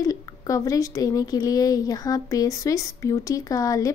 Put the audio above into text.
Coverage देने के लिए यहाँ पे स्विस ब्यूटी का लिप।